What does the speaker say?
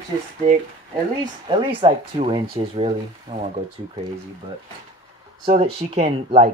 Inches thick, at least like 2 inches really. I don't want to go too crazy, but so that she can